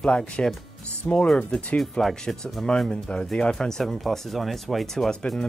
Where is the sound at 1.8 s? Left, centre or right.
Centre.